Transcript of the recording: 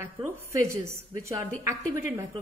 Macrophages, which are the activated macrophages.